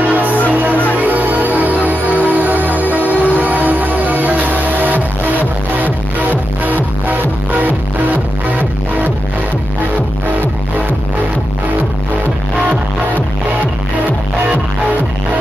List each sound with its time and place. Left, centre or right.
0.1 s music: right